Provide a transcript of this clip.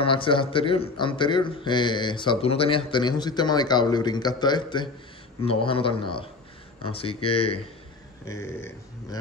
Maxxis anterior, o sea, tú no tenías un sistema de cable y brincaste a este, no vas a notar nada. Así que